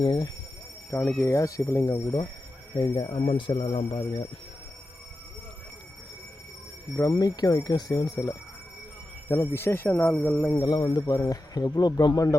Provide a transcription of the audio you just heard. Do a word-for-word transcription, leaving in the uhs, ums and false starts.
காணிக்கையாக சிவலிங்கம் கூட வைங்க. அம்மன் சிலைலாம் பாருங்கள், பிரமிக்க வைக்கும் சிவன் சிலை. இதெல்லாம் விசேஷ நாள்களில் இங்கெல்லாம் வந்து பாருங்கள் எவ்வளோ பிரம்மாண்டம்.